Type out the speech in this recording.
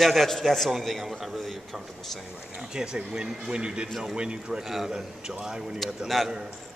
That's the only thing I really am comfortable saying right now. You can't say when you did know, when you corrected it, was that July, when you got that letter?